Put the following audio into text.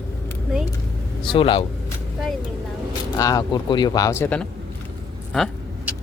નહીં. શું લાવું? કઈ નહીં લાવું. આ કુરકુરિયો ભાવ છે તને? હા.